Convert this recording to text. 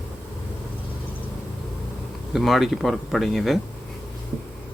இது மாடிக்கு போகிறக்கு படிங்க. இது.